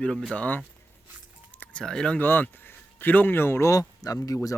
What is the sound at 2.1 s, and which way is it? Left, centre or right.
Speech, left.